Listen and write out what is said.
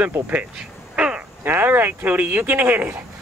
Simple pitch. All right, Cody, you can hit it.